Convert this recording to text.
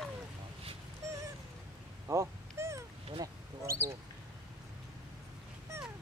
Oh, ini, tuh abu.